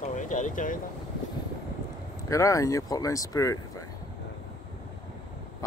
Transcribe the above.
Cái đó hình như Portland Spirit phải.